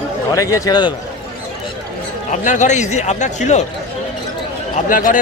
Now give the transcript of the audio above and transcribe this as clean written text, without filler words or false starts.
ঘরে গিয়ে ছেড়ে দেবেন। আপনার ঘরে ইজি আপনার ছিল? আপনার ঘরে।